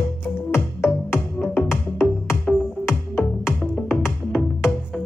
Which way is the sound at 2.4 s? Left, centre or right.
Centre.